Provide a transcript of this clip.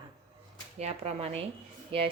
याप्रमाणे या.